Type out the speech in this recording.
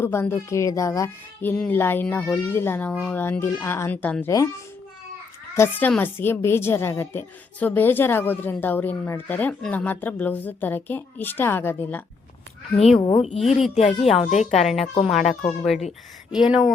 ಬಂದು ಕೇಳಿದಾಗ ಇಲ್ಲ, ಇನ್ನೂ ಹೊಲಿದಿಲ್ಲ ನಾವು ಅಂದಿಲ್ಲ ಅಂತಂದರೆ ಕಸ್ಟಮರ್ಸ್ಗೆ ಬೇಜಾರಾಗತ್ತೆ. ಸೊ ಬೇಜಾರಾಗೋದ್ರಿಂದ ಅವ್ರು ಏನು ಮಾಡ್ತಾರೆ, ನಮ್ಮ ಹತ್ರ ಬ್ಲೌಸು ತರೋಕ್ಕೆ ಇಷ್ಟ ಆಗೋದಿಲ್ಲ. ನೀವು ಈ ರೀತಿಯಾಗಿ ಯಾವುದೇ ಕಾರಣಕ್ಕೂ ಮಾಡೋಕ್ಕೆ ಹೋಗಬೇಡ್ರಿ. ಏನೋ.